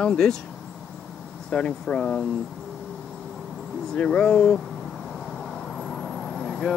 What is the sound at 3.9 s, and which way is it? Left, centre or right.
Speech, centre.